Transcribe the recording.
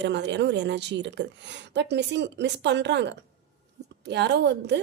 மாதிரியான ஒரு எனர்ஜி இருக்குது. பட் மிஸ் பண்ணுறாங்க யாரோ வந்து.